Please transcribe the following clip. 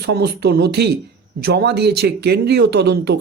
সমস্ত নথি জমা দিয়েছে কেন্দ্রীয় তদন্ত।